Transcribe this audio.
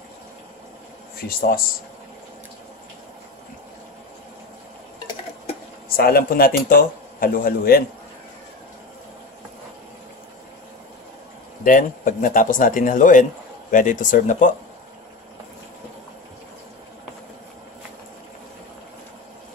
Fish sauce. Salang po natin to, halu-haluin. Then, pag natapos natin haluin, ready to serve na po.